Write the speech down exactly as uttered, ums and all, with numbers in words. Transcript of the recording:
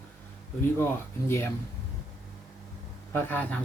ตัวนี้ก็เป็นแยม ราคา